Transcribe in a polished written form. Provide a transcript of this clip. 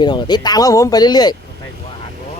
พี่น้องติดตามครับผมไปเรื่อย ใส่หัวอาหารบ่